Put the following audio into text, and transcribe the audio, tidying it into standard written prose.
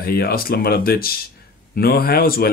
هي أصلا ما ردتش. No house ولا.